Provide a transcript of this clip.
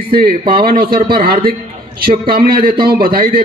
इस पावन अवसर पर हार्दिक शुभकामनाएं देता हूं, बधाई देता।